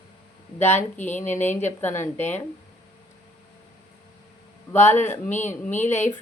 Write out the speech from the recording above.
దానికి నేనేం చెప్తానంటే, వాళ్ళ మీ మీ లైఫ్.